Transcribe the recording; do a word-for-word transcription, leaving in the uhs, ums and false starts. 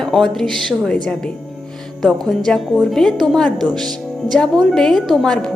অদৃশ্য হয়ে যাবে। তখন যা করবে তোমার দোষ, যা বলবে তোমার ভুল।